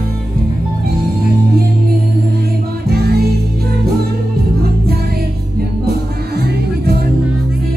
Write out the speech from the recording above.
ยังเหนื่อยบ่ได้ถ้าคนของใจอยากบอกอายจน